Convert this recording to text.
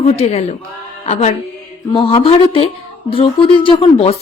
ঘটে গেল। আবার মহাভারতে দ্রৌপদীর যখন